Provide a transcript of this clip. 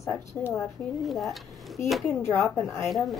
It's actually allowed for you to do that. But you can drop an item.